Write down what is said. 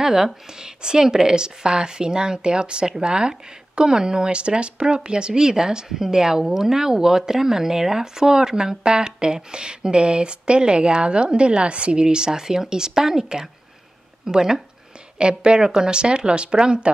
Siempre es fascinante observar cómo nuestras propias vidas de alguna u otra manera forman parte de este legado de la civilización hispánica. Bueno, espero conocerlos pronto.